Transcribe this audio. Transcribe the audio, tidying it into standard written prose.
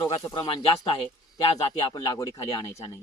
रोगाचं प्रमाण जास्त आहे त्या जाती आपण लागवडीखाली आणायच्या नाही.